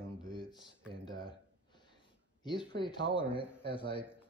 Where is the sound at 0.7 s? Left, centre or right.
Centre.